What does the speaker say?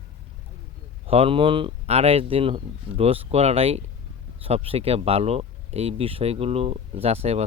Hormone 28 দিন dose করাটাই সবথেকে ভালো। এই বিষয়গুলো যাচাই।